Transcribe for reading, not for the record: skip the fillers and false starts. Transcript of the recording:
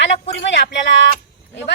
अलकपुरीमध्ये आपल्याला.